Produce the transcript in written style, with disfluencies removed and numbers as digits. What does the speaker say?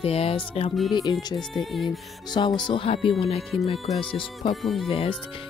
Vest I'm really interested in. So I was so happy when I came across this purple vest.